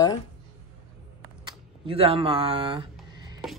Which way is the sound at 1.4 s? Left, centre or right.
Centre.